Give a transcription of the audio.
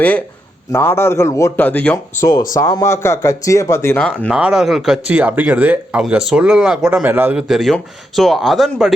நாடார்கள் ஓட்டு அதிகம். ஸோ சாமாகா கட்சியே பார்த்தீங்கன்னா நாடார்கள் கட்சி அப்படிங்கிறது அவங்க சொல்லலாம் கூட நம்ம எல்லாருக்கும் தெரியும். ஸோ அதன்படி.